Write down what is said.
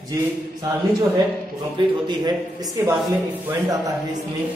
ये सारणी जो है वो कंप्लीट होती है। इसके बाद में एक पॉइंट आता है इसमें।